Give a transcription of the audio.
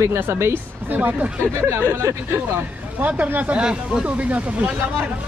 Tubig nasa base. Kasi water. Tubig lang, walang pintura. Water nasa base. O tubig nasa base.